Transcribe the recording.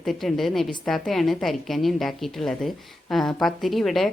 എടുത്തിട്ടുണ്ട്. നബിസ്താത്തയാണ് തരിക്കഞ്ഞി ഉണ്ടാക്കിയിട്ടുള്ളത്. പത്തിരി ഇവിടെ